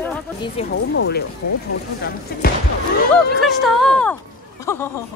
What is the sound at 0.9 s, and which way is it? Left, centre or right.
Speech, left.